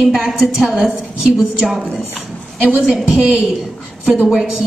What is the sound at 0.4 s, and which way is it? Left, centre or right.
Speech, centre.